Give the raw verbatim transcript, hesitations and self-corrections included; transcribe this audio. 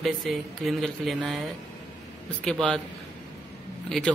से क्लीन करके लेना है। उसके बाद ये जो।